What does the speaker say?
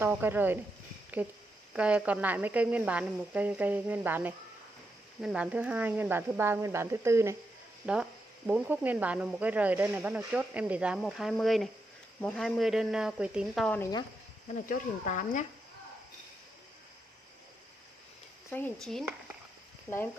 To cây rời này. Cây còn lại mấy cây nguyên bản này, một cây nguyên bản này, nguyên bản thứ hai, nguyên bản thứ ba, nguyên bản thứ tư này. Đó, bốn khúc nguyên bản và một cây rời. Đơn này bắt đầu chốt em để giá 120 này, 120 đơn quế tím to này nhá. Đó là chốt hình 8 nhá. Sang hình 9 là em.